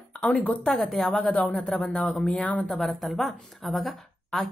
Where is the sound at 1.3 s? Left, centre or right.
Left.